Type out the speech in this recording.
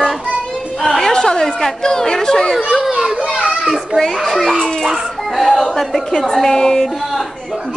I gotta show these guys. I gotta show you these great trees that the kids made.